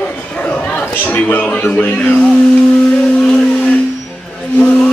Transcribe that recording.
Should be well underway now.